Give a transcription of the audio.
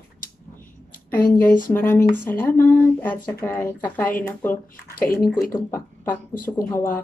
Ayan guys, maraming salamat. At saka kakain ako, kainin ko itong pakpak. Gusto kong hawakan.